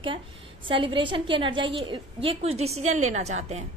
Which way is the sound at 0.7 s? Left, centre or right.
Right.